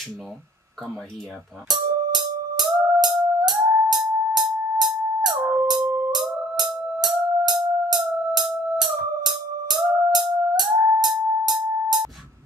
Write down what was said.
Kama hii hapa.